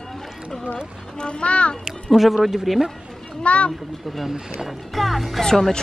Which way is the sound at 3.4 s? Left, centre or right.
Left.